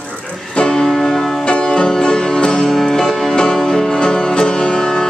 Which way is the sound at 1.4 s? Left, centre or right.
Left.